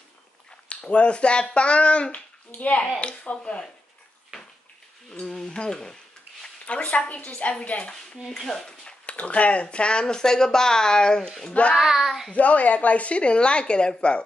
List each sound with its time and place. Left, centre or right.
0.7 s a woman's voice: left
5.1 s a woman's voice: centre
8.3 s speech: centre
9.0 s speech: left
11.7 s speech: centre
12.3 s a woman's voice: left